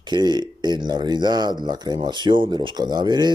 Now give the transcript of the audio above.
Que en la realidad la cremación de los cadáveres.